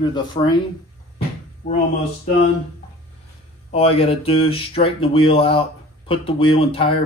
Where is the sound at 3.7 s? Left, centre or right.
Centre.